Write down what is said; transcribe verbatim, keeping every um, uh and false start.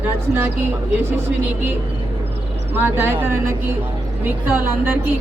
రచనకి, యశస్వినికి, మా దయాకరన్నకి, మిగతా వాళ్ళందరికీ.